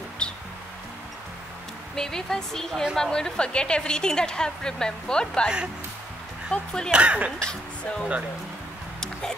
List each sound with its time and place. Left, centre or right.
0.2 s music: centre
2.0 s a woman's voice: centre
6.5 s a woman's voice: centre
6.9 s speech: right
7.3 s a woman's voice: centre